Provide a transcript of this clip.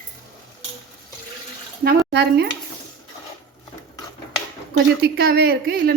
நம்ம பாருங்க, கொஞ்சம் திக்காகவே இருக்குது. இல்லை.